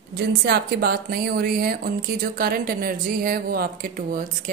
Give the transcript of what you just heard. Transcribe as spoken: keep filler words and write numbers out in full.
जिनसे आपकी बात नहीं हो रही है उनकी जो करंट एनर्जी है वो आपके टुवर्ड्स।